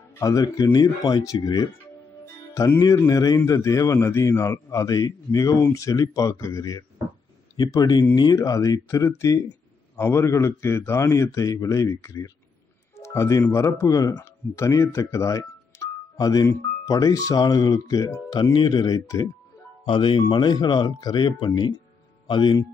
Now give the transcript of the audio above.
அதற்கு நீர் பாய்ச்சுகிறீர். தண்ணீர் நிறைந்த தேவ நதியினால் அதை மிகவும் செழிப்பாக்குகிறீர். இப்படி நீர் அதை திருத்தி அவர்களுக்கு தானியத்தை விளைவிக்கிறீர். அதன் வரப்புகள் தணியத்தக்கதாய் அதன் படைசாலைகளுக்கு தண்ணீர் இறைத்து அதை மலைகளால் கரைய பண்ணி அதன்.